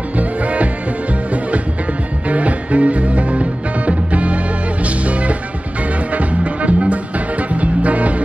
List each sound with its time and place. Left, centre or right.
0.1 s music: right
2.2 s music: right